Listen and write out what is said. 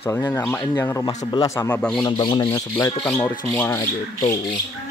Soalnya nyamain yang rumah sebelah sama bangunan-bangunan yang sebelah itu kan Maori semua gitu.